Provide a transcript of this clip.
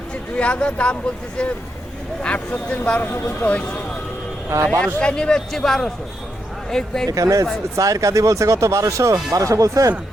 2000 দাম বলতেছে, 800 3 1200 পর্যন্ত হয়েছে। 1200। একটা নিয়ে বেচছি 1200। এখানে চায়ের কাদি বলছে কত? 1200? 1200 বলছেন?